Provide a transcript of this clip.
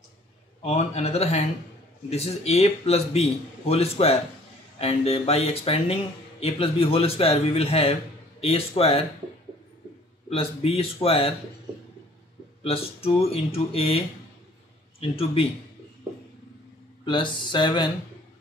On another hand, this is a plus b whole square, and by expanding a plus b whole square, we will have a square plus b square plus 2 into a into b plus 7.